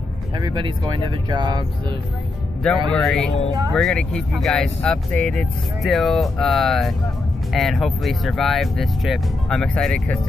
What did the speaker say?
Everybody's going to their jobs. Don't worry, we're gonna keep you guys updated still, and hopefully survive this trip. I'm excited because